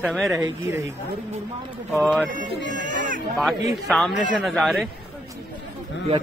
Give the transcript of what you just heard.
समय रहेगी। और बाकी सामने से नज़ारे।